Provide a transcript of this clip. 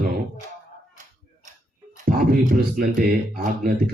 పాపం ఎప్పుడు వస్తుందంటే ఆజ్ఞాతిక్రమం.